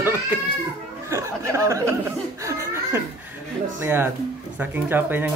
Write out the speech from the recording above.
Pakai obeng. Lihat, saking capeknya.